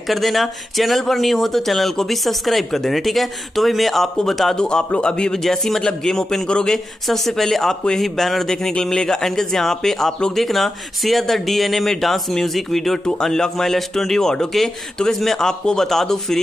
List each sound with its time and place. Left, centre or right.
0.1 s speech: centre
4.6 s speech: centre
5.4 s speech: centre